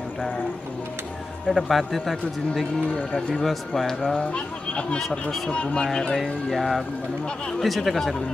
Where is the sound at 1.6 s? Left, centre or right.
Centre.